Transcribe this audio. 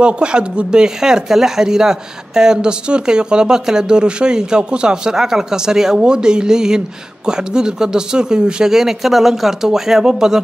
Waa ku xadgudbay xeerka la xiriira dastuurka iyo qodobo kale doorashooyinka ku saabsan aqalka sare awoodda ay leeyihiin. Ku xadgudubka dastuurka ayuu sheegay inay ka dhalan karto waxyaabo badan.